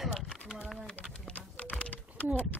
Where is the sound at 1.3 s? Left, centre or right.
Left.